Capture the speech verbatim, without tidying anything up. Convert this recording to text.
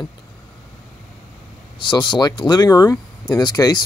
So select living room in this case.